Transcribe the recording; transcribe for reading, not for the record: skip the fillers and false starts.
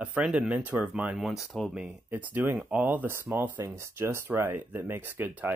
A friend and mentor of mine once told me, it's doing all the small things just right that makes good